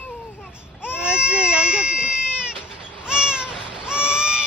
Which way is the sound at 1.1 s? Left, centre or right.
Right.